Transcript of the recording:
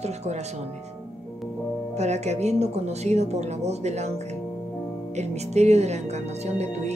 Corazones, para que habiendo conocido por la voz del ángel el misterio de la encarnación de tu